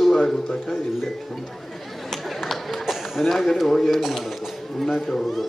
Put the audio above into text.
ಆಗುತ್ತಕ ಇಲ್ಲೇ ಕುಂತ ಮನ್ಯಾಗರೆ ಹೋಗಿ ಏನು ಮಾಡೋದು, ಉಣ್ಣಾಕ ಹೋಗೋದು.